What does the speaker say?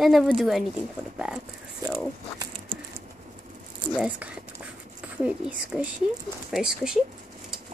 I never do anything for the back, so that's kind of pretty squishy, very squishy.